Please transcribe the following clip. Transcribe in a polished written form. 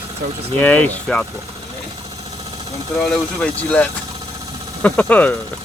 Cały czas Mniej światło. Kontrolę używaj Gillette.